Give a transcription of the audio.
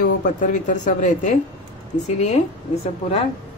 वो पत्थर वित्थर सब रहते, इसीलिए ये सब पूरा।